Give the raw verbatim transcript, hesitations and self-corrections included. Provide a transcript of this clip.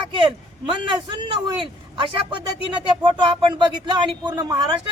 टाकेल, मन सुन्न होईल अशा पद्धतीनं ते फोटो आपण बघितलं आणि पूर्ण महाराष्ट्र.